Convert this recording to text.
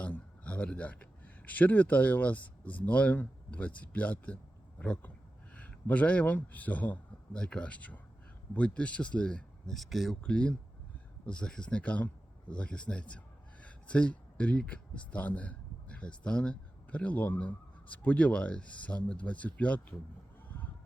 Гавриляк. Щиро вітаю вас з новим 25-м роком. Бажаю вам всього найкращого. Будьте щасливі, низький уклін захисникам, захисницям. Цей рік стане, нехай стане переломним. Сподіваюсь, саме 25-му.